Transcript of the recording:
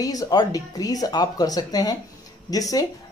और डिक्रीज आप कर सकते हैं, जिससे।